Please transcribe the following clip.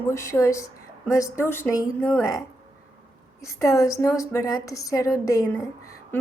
Щось воздушне і гниле. І стала знов збиратися родина.